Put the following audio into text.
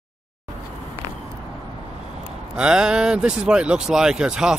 And this is what it looks like at